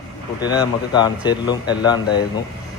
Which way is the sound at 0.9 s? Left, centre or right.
Centre.